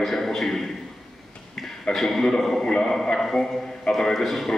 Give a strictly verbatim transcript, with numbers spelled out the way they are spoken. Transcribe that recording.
Sea posible. Acción Plural Popular, A C P O, a través de sus